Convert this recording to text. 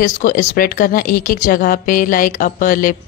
इसको स्प्रेड करना एक एक जगह पे, like upper lip.